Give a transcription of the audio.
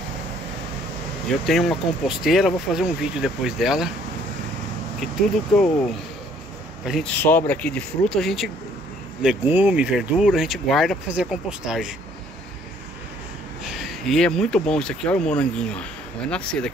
Eu tenho uma composteira, vou fazer um vídeo depois dela. Que tudo que a gente sobra aqui de fruta, a gente legume, verdura, a gente guarda para fazer a compostagem. E é muito bom isso aqui, olha o moranguinho, ó. Vai nascer daqui.